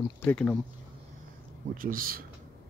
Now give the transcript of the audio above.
Picking them, which is